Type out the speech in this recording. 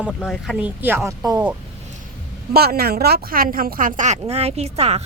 หมดเลย คันนี้เกียร์ออโต้ เบาะหนังรอบคันทำความสะอาดง่ายพี่จ๋า